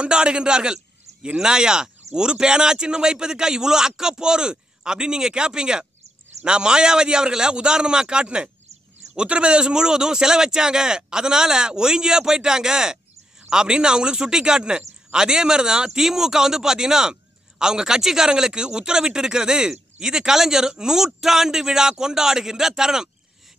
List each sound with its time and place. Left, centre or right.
0.0 s a man's voice: right
15.1 s a man's voice: centre